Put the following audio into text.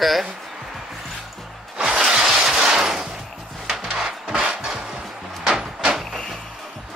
Okay.